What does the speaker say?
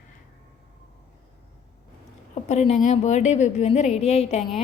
அப்புறம் என்னங்க, birthday baby வந்து ரெடி ஆகிட்டாங்க.